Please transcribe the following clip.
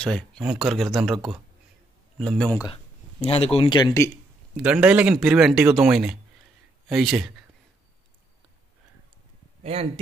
क्यों कर गर्दन रखो लंबे मुँह का। यहाँ देखो उनकी आंटी गंडा है, लेकिन फिर भी आंटी को तो मैंने ऐसे। ए आंटी।